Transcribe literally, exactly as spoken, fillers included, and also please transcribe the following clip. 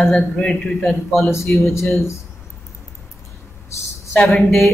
Has a great return policy, which is seven day.